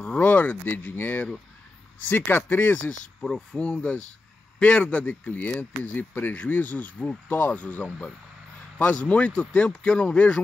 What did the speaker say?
Horror de dinheiro, cicatrizes profundas, perda de clientes e prejuízos vultosos a um banco. Faz muito tempo que eu não vejo.